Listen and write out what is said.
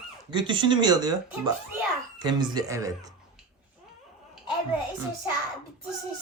Götüşünü mü yalıyor? Temizliyor. Temizli, evet. Evet, işte.